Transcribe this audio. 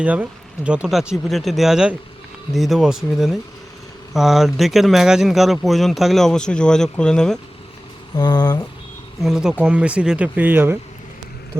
যাবে, যতটা চিপ রেটে দেওয়া যায় দিয়ে দেবো, অসুবিধা নেই। আর ডেকের ম্যাগাজিন কারো প্রয়োজন থাকলে অবশ্যই যোগাযোগ করে নেবে, মূলত কম বেশি রেটে পেয়ে যাবে। তো।